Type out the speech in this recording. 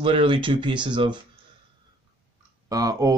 Literally two pieces of old